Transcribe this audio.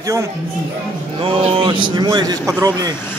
Идем, но сниму я здесь подробнее.